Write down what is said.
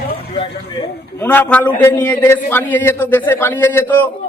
মুনাফা লুটে নিয়ে দেশ পালিয়ে যেত, দেশে পালিয়ে যেত।